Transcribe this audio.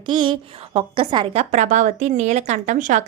ఒక్కసారిగా ప్రభావతి నీలకంఠం షాక్.